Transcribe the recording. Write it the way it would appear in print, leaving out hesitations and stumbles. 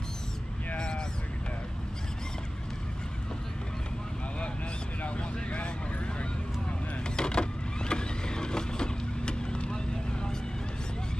Yeah, I figured that. I looked another shit I want available or come in.